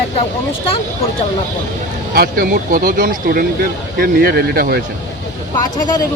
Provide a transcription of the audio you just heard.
একটা অনুষ্ঠান পরিচালনা করব। আজকে মোট কতজন স্টুডেন্টদেরকে নিয়ে র্যালিটা হয়েছে? 5000-এর।